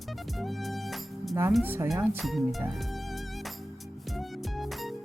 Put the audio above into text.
남서향 집입니다.